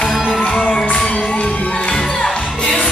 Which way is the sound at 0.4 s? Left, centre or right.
Left.